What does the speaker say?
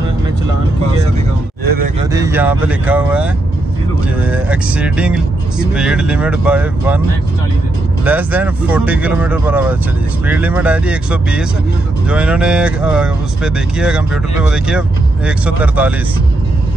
हमें चलान किया। ये देखो जी, यहाँ पे लिखा हुआ है कि exceeding speed limit by 1 less than 40 kilometre per hour। चलिए, स्पीड लिमिट है जी 120, जो इन्होंने उस पर देखी है कंप्यूटर पे, वो देखिए 143।